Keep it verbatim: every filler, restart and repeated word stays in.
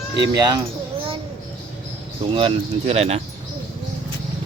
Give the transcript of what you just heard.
อิ่มยัง ถุงเงิน ถุงเงินมันชื่ออะไรนะ ถุงเงิน